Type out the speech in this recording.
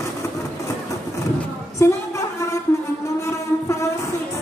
Sino yung may hawak ng numero 46?